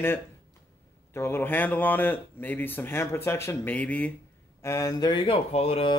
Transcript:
It, throw a little handle on it, maybe some hand protection, maybe, and there you go. Call it a